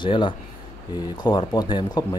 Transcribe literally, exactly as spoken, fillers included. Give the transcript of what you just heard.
Zel a, ih khawhar pawh a hnem khawp mai.